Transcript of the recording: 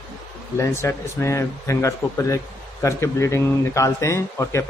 Lancet, इसमें finger को prick करके ब्लीडिंग निकालते हैं और।